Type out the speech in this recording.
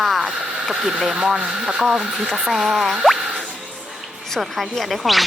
กับกลิ่นเลมอน แล้วก็กลิ่นกาแฟ ส่วนใครที่อยากได้ของ